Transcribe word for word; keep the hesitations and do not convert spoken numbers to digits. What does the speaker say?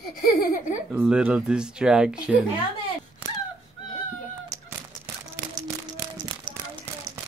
Little distraction.